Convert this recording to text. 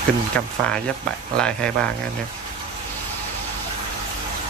Kinh Cam Pha giáp bạc lai 23 nha anh em.